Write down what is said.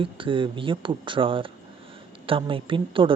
குறித்து வியப்புற்றார். தம்மைப் பின்தொடர்.